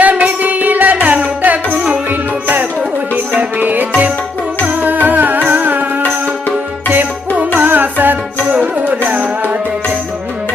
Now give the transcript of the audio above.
మిదిల ననుటకును వినుటకు హితవే చెప్పుమా చెప్పుమా సద్గురు రాజచంద్ర.